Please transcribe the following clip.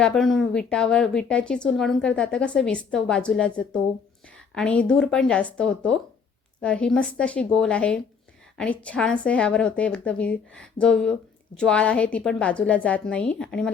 आपण विटाची चूल मांडून करतात तर कसं विस्तव बाजूला जातो आणि धूर पण जास्त होतो. तर ही मस्त अशी गोल आहे आणि छान असं ह्यावर होते. फक्त जो ज्वाळ आहे ती पण बाजूला जात नाही आणि मला.